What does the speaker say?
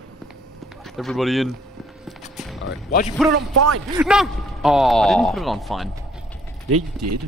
Everybody in. All right. Why'd you put it on fine? No! Oh. I didn't put it on fine. Yeah, you did.